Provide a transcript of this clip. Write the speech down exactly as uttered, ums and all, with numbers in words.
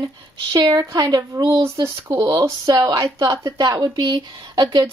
Cher kind of rules the school, so I thought that that would be a good